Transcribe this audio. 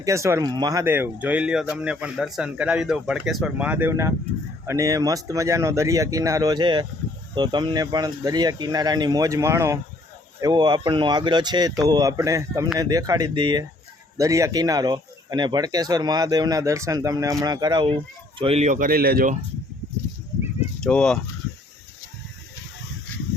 ભડકેશ્વર મહાદેવ જોઈ લ્યો, તમને પણ દર્શન કરાવી દઉં ભડકેશ્વર મહાદેવના. અને મસ્ત મજાનો દરિયા કિનારો છે, તો તમને પણ દરિયા કિનારાની મોજ માણો એવો આપણનો આગ્રહ છે. તો આપણે તમને દેખાડી દઈએ દરિયા કિનારો અને ભડકેશ્વર મહાદેવના દર્શન તમને હમણાં કરાવું. જોઈ લ્યો, કરી લેજો. જુઓ.